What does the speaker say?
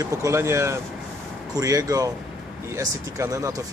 Pokolenie Kuriego i Esi Tikkanena to